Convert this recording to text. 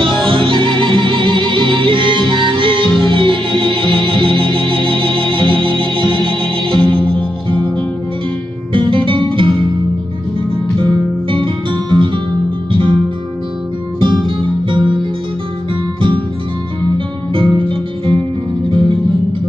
Πολύ.